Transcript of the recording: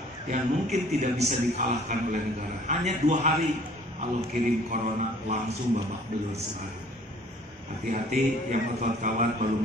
Yang mungkin tidak bisa dikalahkan oleh negara. Hanya 2 hari Allah kirim corona, langsung babak belur sekali. Hati-hati yang otot kawat belum.